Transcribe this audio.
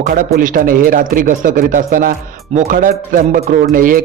Mokhada police Thane हे रात्री गस्त करीत असताना मोखाडा त्र्यंबक रोडने एक